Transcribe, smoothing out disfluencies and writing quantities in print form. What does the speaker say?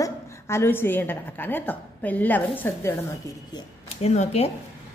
ആലോചിച്ച് ചെയ്യേണ്ട കണക്കാണ് കേട്ടോ. അപ്പോൾ എല്ലാവരും ശ്രദ്ധയോടെ നോക്കിയിരിക്കുക. എന്ന് നോക്കിയേ.